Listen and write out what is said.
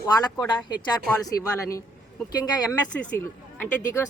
వాళ్ళకు కూడా HR policy ఇవ్వాలని, ముఖ్యంగా ఎంఎస్సిసిలు అంటే దిగువ.